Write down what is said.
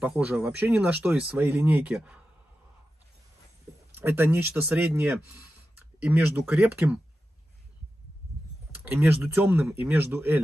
Похоже вообще ни на что из своей линейки. Это нечто среднее и между крепким, и между темным, и между эль.